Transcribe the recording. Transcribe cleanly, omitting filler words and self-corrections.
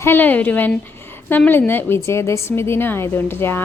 Hello everyone, നമ്മളിന്ന് വിജയദശമി ദിനം ആയതുകൊണ്ട്.